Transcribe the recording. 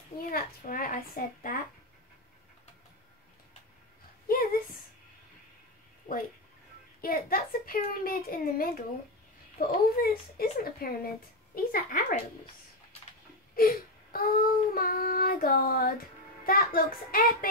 Yeah, that's right, I said that. Yeah, this... Wait. Yeah, that's a pyramid in the middle. But all this isn't a pyramid. These are arrows. Oh my god. That looks epic.